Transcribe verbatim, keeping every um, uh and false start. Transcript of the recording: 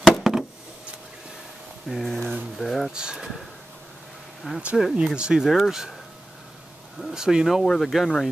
And that's that's it. You can see there's, so you know where the gun range.